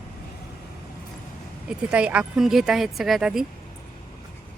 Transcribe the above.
इथे ताई आखून घेत आहेत सगळ्यात आधी.